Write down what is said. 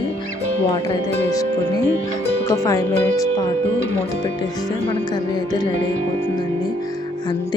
Water అయితే వేసుకొని ఒక 5 మినిట్స్ పాటు మూత పెట్టేస్తే మన కర్రీ అయితే రెడీ అయిపోతుందండి. అంతే.